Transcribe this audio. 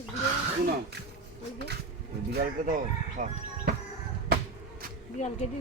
শুনাম বিড়ালকে দাও, খা। বিড়ালকে।